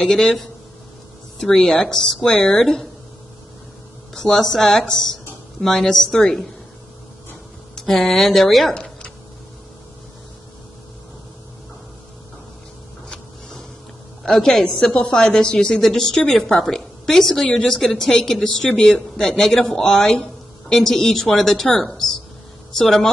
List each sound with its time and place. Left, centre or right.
0.0 s a woman's voice: centre
4.1 s a woman's voice: centre
7.7 s speech: centre
13.1 s a sound: centre
14.2 s a woman's voice: centre